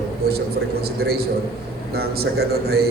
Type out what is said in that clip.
Motion for reconsideration nang sa ganun ay